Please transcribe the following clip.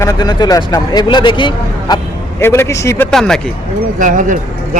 দেখানোর জন্য চলে আসলাম। এগুলো দেখি, এগুলো কি শিপের তার নাকি? এগুলো জাহাজের।